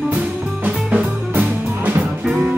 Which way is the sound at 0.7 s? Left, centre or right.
Centre.